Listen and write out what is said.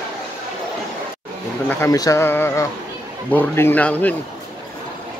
Punta na kami sa boarding namin.